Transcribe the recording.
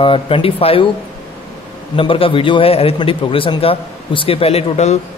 25 number का video है arithmetic progression का। उसके पहले टोटल